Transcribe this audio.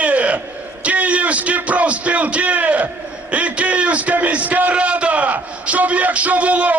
Київські профспілки і Київська міська рада, щоб якщо було.